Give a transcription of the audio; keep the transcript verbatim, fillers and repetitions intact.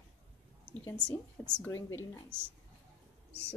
You can see it's growing very nice. So.